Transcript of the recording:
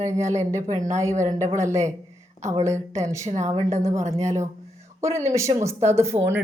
കഴിഞ്ഞാൽ എന്റെ പെണ്ണായി വരേണ്ടവളല്ലേ അവൾ, ടെൻഷൻ ആവണ്ടെന്ന് പറഞ്ഞാലോ? ഒരു നിമിഷം ഉസ്താദ് ഫോൺ.